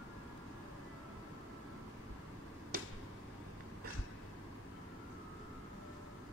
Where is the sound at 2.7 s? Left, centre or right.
Right.